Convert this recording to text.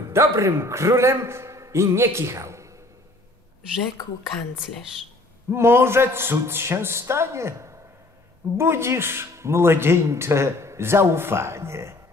Dobrym królem i nie kichał. Rzekł kanclerz. Może cud się stanie. Budzisz młodzieńcze zaufanie.